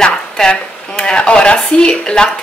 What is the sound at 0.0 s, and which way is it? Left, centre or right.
Speech, centre.